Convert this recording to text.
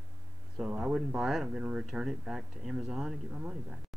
So I wouldn't buy it. I'm going to return it back to Amazon and get my money back.